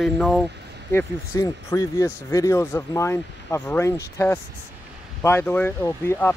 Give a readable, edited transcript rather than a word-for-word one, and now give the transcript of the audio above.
Know if you've seen previous videos of mine of range tests. By the way, it'll be up.